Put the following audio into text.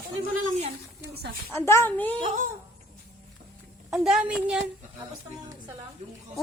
Kunin mo na lang yan. Yung isa. Ang dami. Oo. Ang dami niyan. Tapos na mo isa lang.